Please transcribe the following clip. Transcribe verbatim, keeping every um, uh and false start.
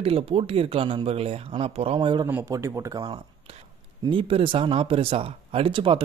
போட்டி இருக்கலாம் நண்பர்களே, ஆனால் பொறாமையோடு நம்ம போட்டி போட்டுக்க வேணாம். நீ பெருசா நான் பெருசா அடித்து பார்த்து.